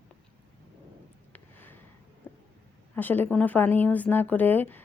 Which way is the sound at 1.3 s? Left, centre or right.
Centre.